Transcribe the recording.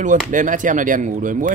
Luôn. Lên mã cho em là đèn ngủ đuổi muỗi.